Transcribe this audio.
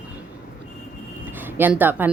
ఎంత?